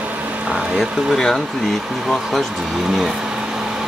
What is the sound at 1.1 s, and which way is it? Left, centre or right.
Speech, centre.